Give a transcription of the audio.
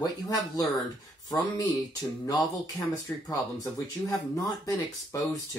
What you have learned from me to novel chemistry problems of which you have not been exposed to.